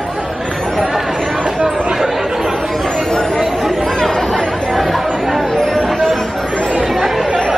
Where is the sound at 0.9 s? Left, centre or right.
Centre.